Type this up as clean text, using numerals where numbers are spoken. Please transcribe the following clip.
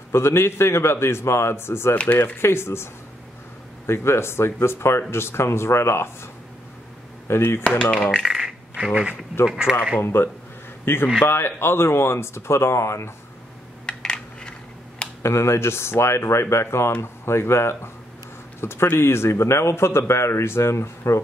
But the neat thing about these mods is that they have cases. Like this. Like this part just comes right off. And you can, don't drop them, but you can buy other ones to put on. And then they just slide right back on like that. So it's pretty easy. But now we'll put the batteries in real